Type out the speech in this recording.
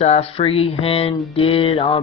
I freehanded on.